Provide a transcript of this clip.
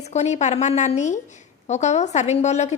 తీసుకొని పరమాన్నాన్ని ఒక సర్వింగ్ బౌల్లోకి.